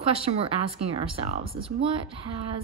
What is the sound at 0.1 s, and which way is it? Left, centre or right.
Speech, centre.